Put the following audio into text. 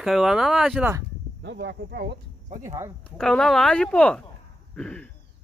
Caiu lá na laje lá. Não, vou lá comprar outro. Só de raiva. Caiu na laje, pô.